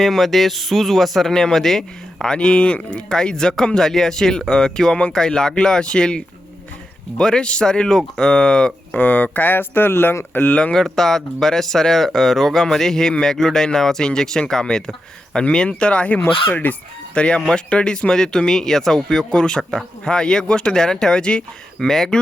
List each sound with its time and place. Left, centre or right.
0.0 s a man's voice: centre
9.0 s speech: left
9.5 s speech: left
10.5 s speech: left
10.8 s speech: centre; by 16.2 s left
16.6 s speech: left
17.2 s speech: left